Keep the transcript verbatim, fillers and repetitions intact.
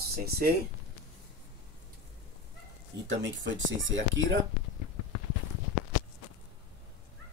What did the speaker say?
Sensei. E também que foi do Sensei Akira.